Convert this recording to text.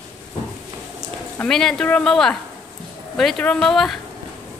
Mami nak turun bawah. Boleh turun bawah?